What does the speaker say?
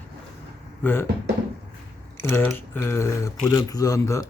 Ve eğer polen tuzağında.